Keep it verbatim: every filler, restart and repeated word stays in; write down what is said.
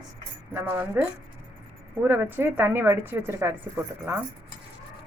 நம்ம வந்து ஊற வச்சு தண்ணி வடித்து வச்சுருக்க அரிசி போட்டுக்கலாம்.